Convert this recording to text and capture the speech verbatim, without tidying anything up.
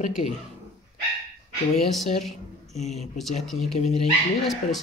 Que, que voy a hacer, eh, pues ya tienen que venir ahí incluidas, pero si